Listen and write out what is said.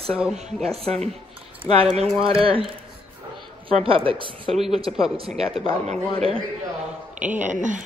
So got some vitamin water from Publix. So we went to Publix and got the vitamin water. And